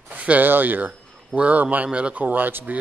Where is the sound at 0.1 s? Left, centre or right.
Right.